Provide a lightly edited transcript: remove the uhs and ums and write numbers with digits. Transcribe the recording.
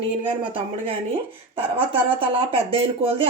నేను కానీ మా తమ్ముడు కానీ. తర్వాత తర్వాత అలా పెద్ద అయిన కొలది.